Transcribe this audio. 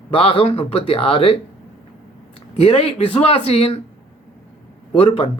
பாகம் 36. இறை விசுவாசியின் ஒரு பண்பு.